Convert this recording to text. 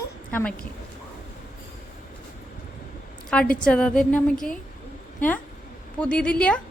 അമ്മയ്ക്ക്. കടിച്ചതാ തരുന്ന അമ്മയ്ക്ക്. ഏ, പുതിയതില്ല.